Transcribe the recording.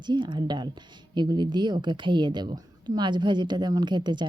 আর ডাল এগুলি দিয়ে ওকে খাইয়ে দেবো। মাছ ভাজিটা তেমন খেতে চায়।